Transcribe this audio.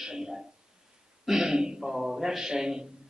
По вершень.